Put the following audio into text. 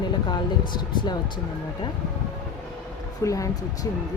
ఇలా కాళ్ళ దగ్గర స్ట్రిప్స్లా వచ్చిందనమాట. ఫుల్ హ్యాండ్స్ వచ్చి ఉంది.